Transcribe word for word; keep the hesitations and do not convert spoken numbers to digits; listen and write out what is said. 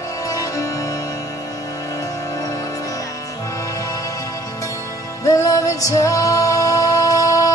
Beloved child.